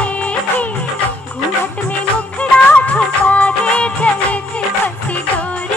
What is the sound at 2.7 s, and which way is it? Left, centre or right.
Music, left.